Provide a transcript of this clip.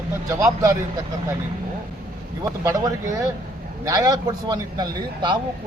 ಜವಾಬ್ದಾರಿ ಇರ್ತಕ್ಕಂಥ ನೀವು ಇವತ್ತು ಬಡವರಿಗೆ ನ್ಯಾಯ ಕೊಡಿಸುವ ನಿಟ್ಟಿನಲ್ಲಿ ತಾವು.